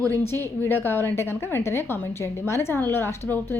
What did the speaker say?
గురించి వీడియో కావాలంటే కనుక వెంటనే కామెంట్ చేయండి. మన ఛానల్లో రాష్ట్ర ప్రభుత్వం.